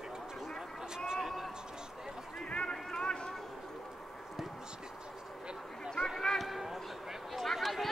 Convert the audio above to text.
Take control. That's what I'm saying. That's just have to keep going, going, going. Make mistakes.